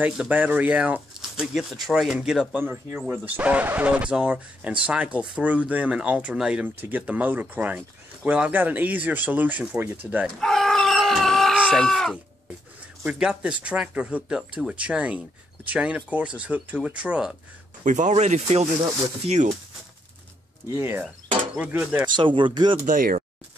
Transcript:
Take the battery out, get the tray and get up under here where the spark plugs are and cycle through them and alternate them to get the motor cranked. Well, I've got an easier solution for you today. Safety. We've got this tractor hooked up to a chain. The chain, of course, is hooked to a truck. We've already filled it up with fuel. Yeah, we're good there. So we're good there.